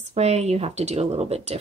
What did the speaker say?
This way you have to do a little bit different.